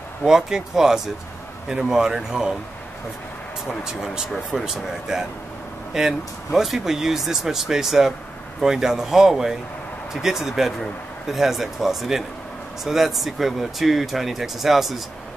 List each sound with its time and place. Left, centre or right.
0.2 s speech: centre
3.8 s speech: centre